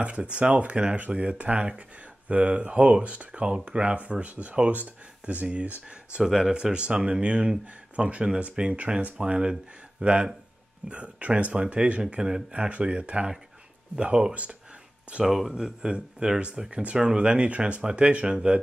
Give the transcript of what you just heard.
Itself can actually attack the host, called graft versus host disease, so that if there's some immune function that's being transplanted, that transplantation can actually attack the host. So there's the concern with any transplantation that